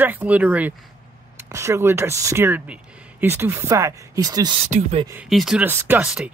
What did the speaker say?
Shrek literally scared me. He's too fat. He's too stupid. He's too disgusting.